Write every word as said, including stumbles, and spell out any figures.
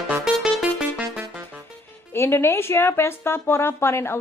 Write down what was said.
Indonesia Pesta Pora Panen.